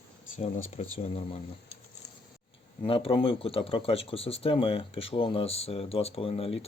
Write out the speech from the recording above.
Все у нас працює нормально. На промивку та прокачку системи пішло у нас 2,5 літра.